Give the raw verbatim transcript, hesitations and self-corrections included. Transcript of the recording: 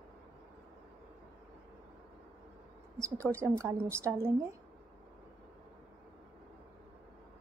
इसमें थोड़ी सी हम काली मिर्च डाल देंगे।